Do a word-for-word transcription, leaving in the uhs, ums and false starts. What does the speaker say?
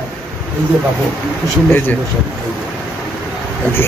এই যে কাপড়, কি সুন্দর এই যে। সুন্দর সব, এই যে। একশো।